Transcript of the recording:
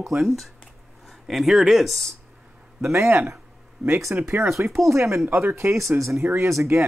Oakland. And here it is. The man makes an appearance. We've pulled him in other cases, and here he is again.